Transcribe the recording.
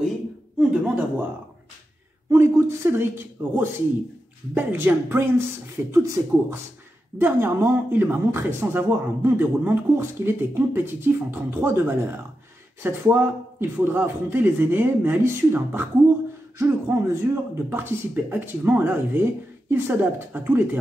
On demande à voir. On écoute Cédric Rossi. Belgian Prince fait toutes ses courses. Dernièrement, il m'a montré sans avoir un bon déroulement de course qu'il était compétitif en 33 de valeur. Cette fois, il faudra affronter les aînés, mais à l'issue d'un parcours, je le crois en mesure de participer activement à l'arrivée. Il s'adapte à tous les terrains.